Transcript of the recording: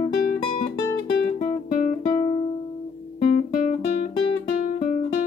(no speech)